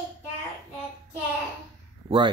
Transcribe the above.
Right.